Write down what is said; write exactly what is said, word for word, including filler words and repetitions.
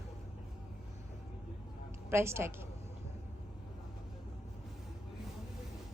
প্রাইসটা কি?